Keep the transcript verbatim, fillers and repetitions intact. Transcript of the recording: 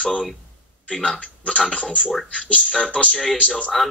Gewoon prima, we gaan er gewoon voor. Dus uh, pas jij jezelf aan.